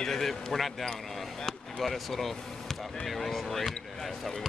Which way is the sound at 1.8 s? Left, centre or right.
Centre.